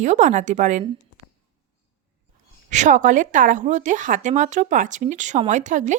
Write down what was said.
দিয়েও বানাতে পারেন। সকালের তাড়াহুড়োতে হাতে মাত্র 5 মিনিট সময় থাকলে।